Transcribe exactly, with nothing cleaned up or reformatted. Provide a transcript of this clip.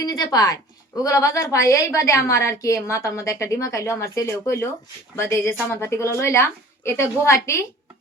নিজে পায়, ওগুলো বাজার পায়। এই বাদে আমার আর কি মাথার মধ্যে একটা ডিমা খাইলো, আমার ছেলেও কইলো বাদে এই যে সামান পাতি গুলো লইলাম, এটা গুয়াহাটি।